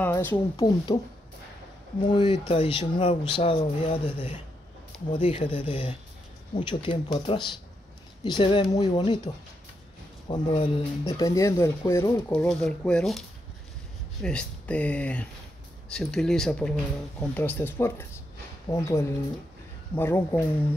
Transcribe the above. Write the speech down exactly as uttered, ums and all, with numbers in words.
Es un punto muy tradicional usado ya desde, como dije, desde mucho tiempo atrás, y se ve muy bonito cuando el, dependiendo del cuero, el color del cuero, este, se utiliza por contrastes fuertes. Por ejemplo, el marrón con